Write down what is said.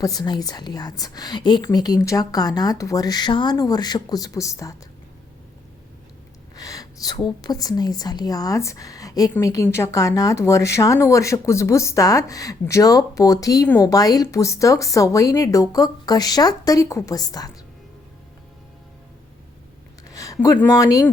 झोपच नाही झाली आज. एकमेकींच्या कानात वर्षानुवर्ष कुजबुजतात. झोपच नाही झाली आज. एकमेकींच्या कानात वर्षानुवर्ष कुजबुजतात. जप, पोथी, मोबाईल, पुस्तक, सवयीने डोकं कशात तरी खुपसतात. Good morning.